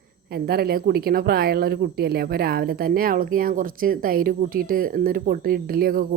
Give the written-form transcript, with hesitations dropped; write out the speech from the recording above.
എന്താ അറിയില്ല, കുടിക്കണ പ്രായമുള്ളൊരു കുട്ടിയല്ലേ. അപ്പോൾ രാവിലെ തന്നെ അവൾക്ക് ഞാൻ കുറച്ച് തൈര് കൂട്ടിയിട്ട് ഇന്നൊരു പൊട്ട് ഇഡ്ഡലിയൊക്കെ.